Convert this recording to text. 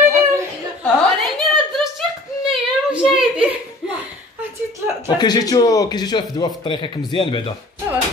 ولكن راه الدروج تيقتلني يا المشاهدين. عرفتي طلع. وكي جيتو فدوى في الطريق ياك مزيان بعدا؟